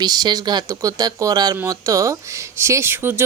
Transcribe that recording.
বিশ্বাসঘাতকতা করার মতো সে সুযোগ।